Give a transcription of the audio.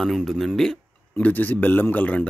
ఉంటుందండి. ఇది వచ్చేసి బెల్లం కలర్ అంటారు.